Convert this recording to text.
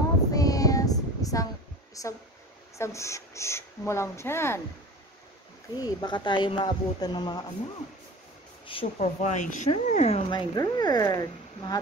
Office. Isang mo lang dyan. Okay, baka tayo maabutan ng mga ano, supervisor. Oh my God. Mga